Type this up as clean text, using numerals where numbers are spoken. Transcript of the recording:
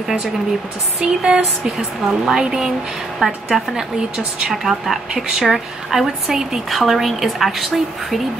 You guys are going to be able to see this because of the lighting, but definitely just check out that picture. I would say the coloring is actually pretty